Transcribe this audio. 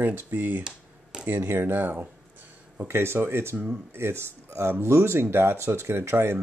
Be in here now. Okay, so it's losing dots, so it's going to try and